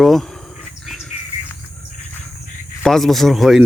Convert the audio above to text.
5 বছর হয়নি।